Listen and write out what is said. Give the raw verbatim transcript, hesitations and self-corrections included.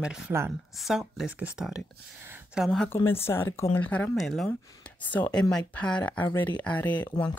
Flan. So let's get started. So vamos a comenzar con el caramelo. So in my pot, I already added one.